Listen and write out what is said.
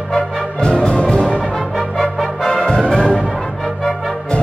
(no speech)